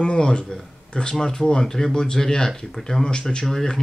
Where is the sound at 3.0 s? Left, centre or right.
Left.